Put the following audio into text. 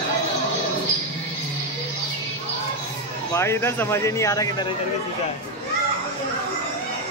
भाई इधर समझ ही नहीं आ रहा किधर इधर भी शीशा है।